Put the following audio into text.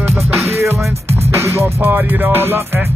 Look appealing. Then we gonna party it all up at